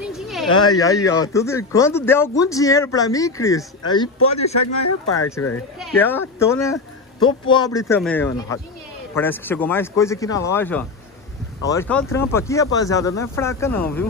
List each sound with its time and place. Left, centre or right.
0.1 s a sound: centre
0.5 s speech: centre
4.8 s speech: left
5.8 s speech: centre